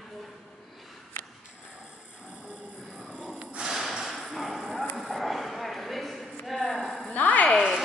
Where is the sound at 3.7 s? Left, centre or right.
Centre.